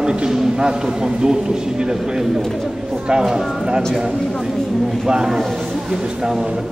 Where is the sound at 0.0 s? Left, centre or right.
Right.